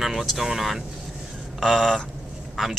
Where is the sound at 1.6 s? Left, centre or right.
Centre.